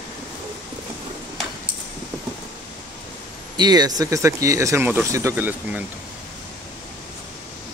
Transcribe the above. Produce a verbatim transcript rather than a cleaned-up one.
Y este que está aquí es el motorcito que les comento.